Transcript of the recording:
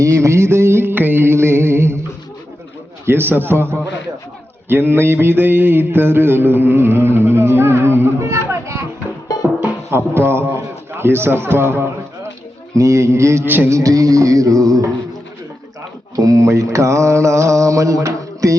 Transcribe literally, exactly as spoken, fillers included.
நீ விதை கையிலே ஏசப்பா என்னை விதை தருளும். அப்பா ஏசப்பா, நீ எங்கே சென்றீரோ? உம்மை காணாமல்.